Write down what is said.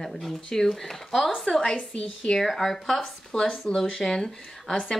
That with me too. Also, I see here our Puffs Plus Lotion.